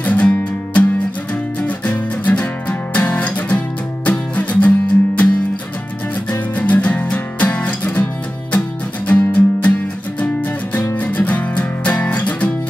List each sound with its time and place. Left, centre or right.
0.0 s music: centre
6.6 s music: centre
11.0 s music: centre